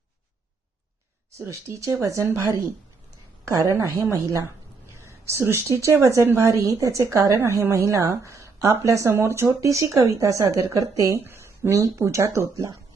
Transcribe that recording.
सृष्टीचे वजन भारी, कारण आहे महिला. सृष्टीचे वजन भारी, त्याचे कारण आहे महिला. आपल्यासमोर छोटीशी कविता सादर करते मी पूजा तोतला.